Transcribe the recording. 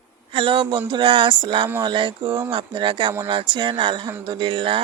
Hello বন্ধুরা, আসসালামু আলাইকুম। আপনারা কেমন আছেন? আলহামদুলিল্লাহ।